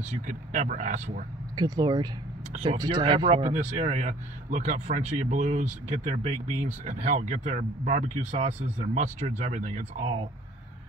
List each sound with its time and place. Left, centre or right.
0.1 s speech: right
1.6 s speech: centre
2.5 s a man's voice: right
2.8 s a man's voice: centre